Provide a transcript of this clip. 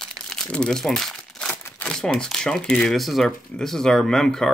Ooh, this one's chunky. This is our mem card.